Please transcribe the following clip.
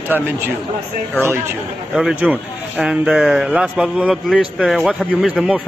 Sometime in June, early June. Early June. And last but not least, what have you missed the most?